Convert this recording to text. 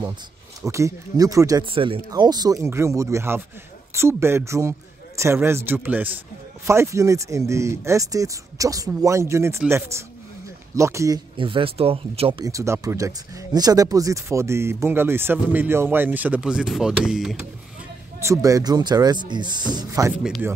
Month. Okay, new project selling. Also in Greenwood, we have 2-bedroom terrace duplex, 5 units in the estate, just 1 unit left. Lucky investor, jump into that project. Initial deposit for the bungalow is 7 million, while initial deposit for the 2-bedroom terrace is 5 million.